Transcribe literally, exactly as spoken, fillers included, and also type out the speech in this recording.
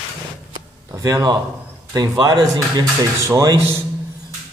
Tá vendo, ó? Tem várias imperfeições.